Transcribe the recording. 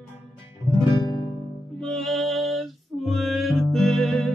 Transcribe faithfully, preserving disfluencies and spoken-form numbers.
Más fuerte.